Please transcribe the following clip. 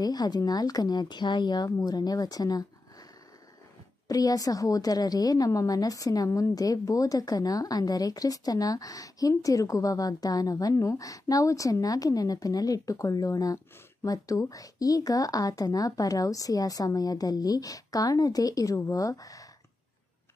14ನೇ ಅಧ್ಯಾಯ 3ನೇ ವಚನ. ಪ್ರಿಯ ಸಹೋದರರೇ, ನಮ್ಮ ಮನಸ್ಸಿನ ಮುಂದೆ ಬೋಧಕನ ಅಂದರೆ ಕ್ರಿಸ್ತನ ಹಿಂತಿರುಗುವ ವಾಗ್ದಾನವನ್ನು ನಾವು ಚೆನ್ನಾಗಿ ನೆನಪಿನಲ್ಲಿಟ್ಟುಕೊಳ್ಳೋಣ ಮತ್ತು ಈಗ ಆತನ ಪರೌಸಿಯ ಸಮಯದಲ್ಲಿ ಕಾಣದೇ ಇರುವ.